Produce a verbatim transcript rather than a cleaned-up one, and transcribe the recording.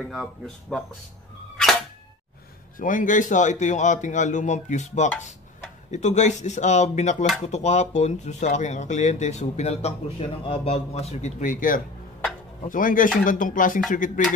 Uh, fuse box. So ngayon guys, uh, ito yung ating uh, lumang fuse box. Ito guys is uh, binaklas ko to kahapon so, sa aking uh, kliyente. So pinalitan ko siya ng uh, bagong uh, circuit breaker. So ngayon guys, yung ganitong klaseng circuit breaker.